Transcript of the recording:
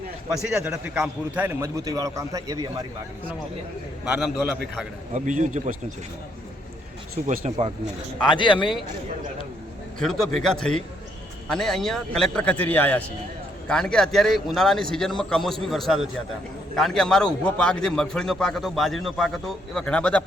પછી જ આ ઝડપથી કામ પૂરું થાય ને મજબૂતીવાળું કામ થાય એવી અમારી માગણી છે. મારું નામ દોલાભાઈ ખાગડા. હવે બીજું જે પ્રશ્ન છે, શું પ્રશ્ન પાકનો? આજે અમે ખેડૂતો ભેગા થઈ અને અહીંયા કલેક્ટર કચેરી આવ્યા છીએ, કારણ કે અત્યારે ઉનાળાની સિઝનમાં કમોસમી વરસાદો થયા હતા. કારણ કે અમારો ઊભો પાક જે મગફળીનો પાક હતો, બાજરીનો પાક હતો, એવા ઘણા બધા.